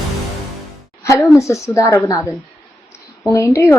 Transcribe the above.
Hello Mrs Sudha Raghunathan, உங்கள் interview.